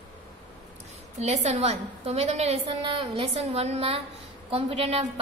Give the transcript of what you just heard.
Lesson 1. તો મેં તમને લેસન 1માં કોમ્પ્યુટરના